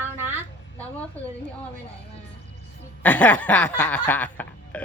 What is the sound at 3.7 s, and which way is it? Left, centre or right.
Snicker, centre.